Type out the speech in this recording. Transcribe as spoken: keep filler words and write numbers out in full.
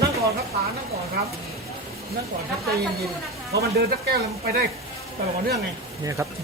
นั่งก่อนครับป๋านั่งก่อนครับ นั่งก่อนครับใจเย็นๆพอมันเดินสักแก้วแล้วมันไปได้ตลอดเรื่องไง เนี่ยครับ